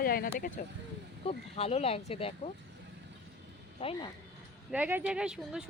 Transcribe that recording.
যায় না, দেখেছো? খুব ভালো লাগছে দেখো, তাই না? জায়গায় জায়গায় সুন্দর।